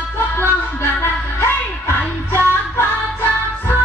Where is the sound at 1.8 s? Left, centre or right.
Left.